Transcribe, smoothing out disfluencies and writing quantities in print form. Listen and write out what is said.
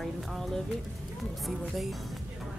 All of it. We'll see where they.